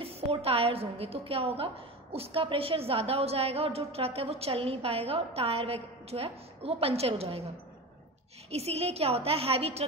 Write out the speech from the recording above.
4 tyres होंगे, तो क्या होगा, उसका प्रेशर ज़्यादा हो जाएगा और जो ट्रक है वो चल नहीं पाएगा और टायर जो है वो पंचर हो जाएगा। इसीलिए क्या होता है, हैवी ट्रक।